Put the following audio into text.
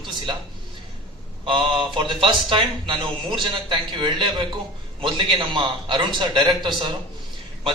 ಗುರುತಿಸಿಲ್ಲ. For the first time ನಾನು ಮೂರು ಜನಕ್ಕೆ thank you ಹೇಳಲೇಬೇಕು. ಮೊದಲಿಗೆ ನಮ್ಮ ಅರುಣ್ sir, director sir.